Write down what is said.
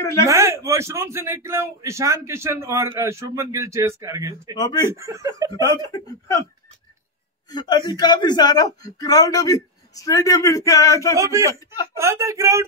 मैं वॉशरूम से निकला हूँ, ईशान किशन और शुभमन गिल चेस कर गए थे। अभी काफी सारा क्राउड अभी स्टेडियम में नहीं आया था। अभी आधा क्राउड।